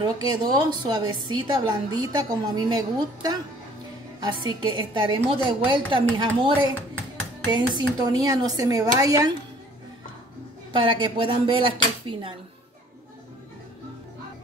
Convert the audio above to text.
Quedó suavecita, blandita, como a mí me gusta. Así que estaremos de vuelta, mis amores. Estén en sintonía, no se me vayan, para que puedan ver hasta el final.